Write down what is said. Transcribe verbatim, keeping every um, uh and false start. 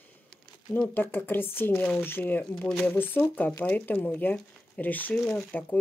Ну, так как растение уже более высокое, поэтому я решила такой.